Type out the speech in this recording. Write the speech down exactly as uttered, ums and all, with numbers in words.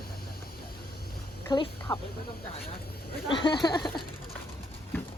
Cliff Club.